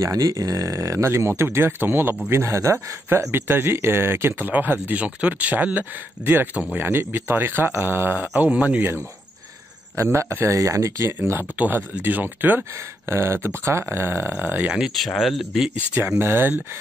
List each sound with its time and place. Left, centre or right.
0.0 s speech: right
2.2 s speech: right
3.3 s speech: right
4.3 s speech: right
6.8 s speech: right
9.9 s speech: right
10.5 s speech: right
11.5 s speech: right
13.1 s speech: right
15.0 s speech: centre
16.0 s speech: right